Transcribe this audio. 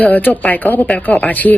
จบไปก็ไปประกอบอาชีพ